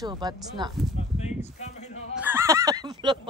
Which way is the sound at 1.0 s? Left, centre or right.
Left.